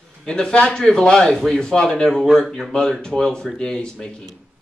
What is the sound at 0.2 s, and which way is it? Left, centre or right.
Speech, centre.